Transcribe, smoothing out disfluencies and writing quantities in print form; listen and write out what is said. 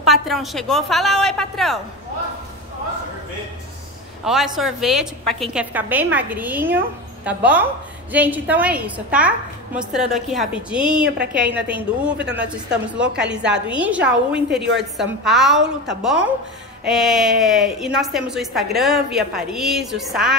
O patrão chegou, fala oi, patrão. Sorvetes. Ó, é sorvete pra quem quer ficar bem magrinho, tá bom? Gente, então é isso, tá? Mostrando aqui rapidinho, pra quem ainda tem dúvida, nós estamos localizados em Jaú, interior de São Paulo, tá bom? E nós temos o Instagram, Via Paris, o site.